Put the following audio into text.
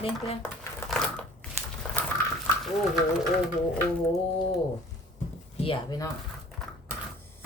นี่เพีย โอ้โห โอ้โห โอ้โห เพียพี่น้อง